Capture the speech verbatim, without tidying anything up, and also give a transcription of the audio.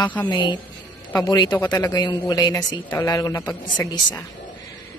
Mga kamate, paborito ko talaga yung gulay na sitaw, lalo na pag sa gisa.